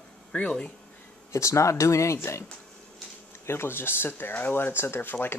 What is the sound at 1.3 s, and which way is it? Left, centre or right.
Speech, left.